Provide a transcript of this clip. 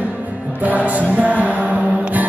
About you now.